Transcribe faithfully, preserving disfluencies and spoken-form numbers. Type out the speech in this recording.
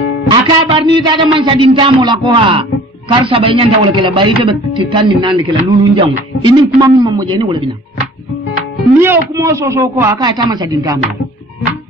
Aka barni tata man sadintamo la ko ha kar saba nyanta wala kala bari te be tan ni nande kala lulu njango ini kuma min mammo je ni wala bina. Ni o kuma soso ko aka ta man sadintamo.